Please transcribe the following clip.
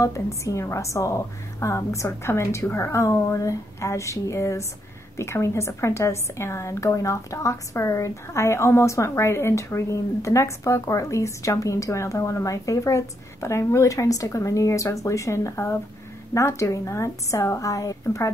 And seeing Russell sort of come into her own as she is becoming his apprentice and going off to Oxford. I almost went right into reading the next book, or at least jumping to another one of my favorites, but I'm really trying to stick with my New Year's resolution of not doing that, so I am proud.